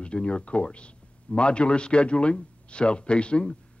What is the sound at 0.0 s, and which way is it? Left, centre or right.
A man's voice, left.